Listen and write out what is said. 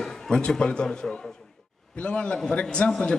మంచి ఫలితాలు వచ్చే అవకాశం ఉంటుంది. పిల్లవాళ్ళకు ఫర్ ఎగ్జాంపుల్.